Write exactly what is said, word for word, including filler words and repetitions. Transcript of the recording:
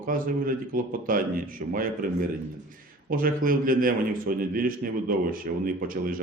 Показує у вигляді клопотання, що має примирення. Ожахлив для демонів сьогоднішнє видовище. Вони почали.